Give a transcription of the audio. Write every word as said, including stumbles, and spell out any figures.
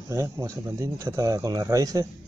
¿Eh? Como esa plantita ya está con las raíces.